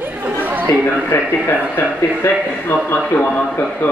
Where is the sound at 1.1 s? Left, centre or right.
Left.